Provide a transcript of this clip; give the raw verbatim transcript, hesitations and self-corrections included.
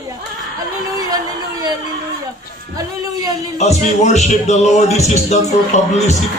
Hallelujah, hallelujah, hallelujah. Hallelujah, hallelujah. As we worship the Lord, this is not for publicity.